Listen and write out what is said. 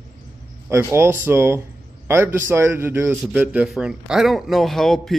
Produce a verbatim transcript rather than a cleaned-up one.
I've also, I've decided to do this a bit different. I don't know how people